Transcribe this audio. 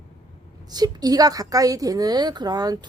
12가 가까이 되는 그런.